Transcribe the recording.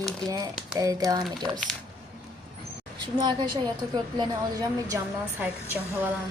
Yine devam ediyoruz. Şimdi arkadaşlar, yatak örtülerini alacağım ve camdan sarkıtacağım. Havalan.